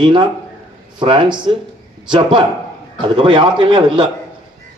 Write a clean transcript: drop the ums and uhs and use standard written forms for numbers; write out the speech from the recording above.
சீனா, France, Japan. அதுக்கப்புறம் யார்ட்டையுமே அது இல்லை.